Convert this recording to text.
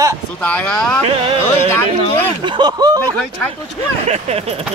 สุดท้ายครับเฮ้ยยาจริง ไม่เคยใช้ตัวช่วย